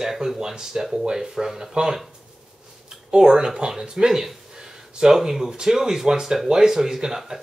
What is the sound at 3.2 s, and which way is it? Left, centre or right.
Speech, right.